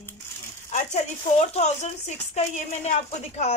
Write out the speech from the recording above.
अच्छा जी, 4006 का ये मैंने आपको दिखा।